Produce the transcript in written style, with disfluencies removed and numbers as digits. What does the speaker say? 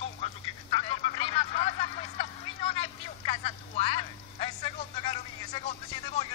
Dunque, Succhi, tanto per prima cosa questa qui non è più casa tua, eh? E secondo, caro mio, secondo siete voi che